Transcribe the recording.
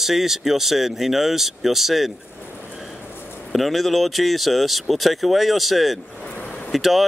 Sees your sin. He knows your sin. And only the Lord Jesus will take away your sin. He died.